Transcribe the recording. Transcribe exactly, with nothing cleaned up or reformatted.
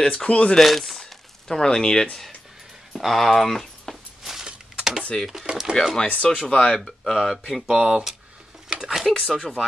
As cool as it is, don't really need it. Um, let's see. We got my Social Vibe uh, pink ball. I think Social Vibe.